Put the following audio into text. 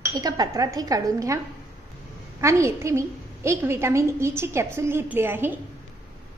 एका पात्रात हे काढून घ्या. आणि येथे मी एक व्हिटॅमिन ईची कॅप्सूल घेतली आहे.